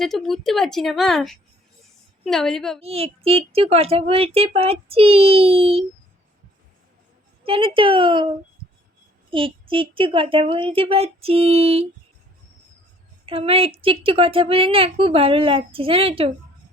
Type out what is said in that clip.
তো বুঝতে পারছি না মা। না বলে বাবা, আমি একটু একটু কথা বলতে পারছি, জানো তো, একটু একটু কথা বলতে পারছি। আমার একটু একটু কথা বলে না খুব ভালো লাগছে, জানো তো।